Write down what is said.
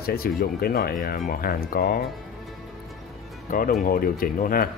Sẽ sử dụng cái loại mỏ hàn có đồng hồ điều chỉnh luôn ha.